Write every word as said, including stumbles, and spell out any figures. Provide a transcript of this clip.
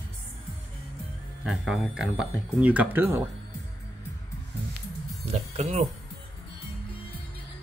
À, có cạnh vạch này cũng như cặp trước rồi các bạn, đẹp cứng luôn.